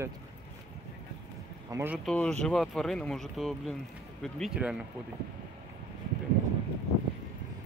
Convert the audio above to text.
А може, то жива тварина, може, то, блін, ведмідь реально ходить. Я не знаю.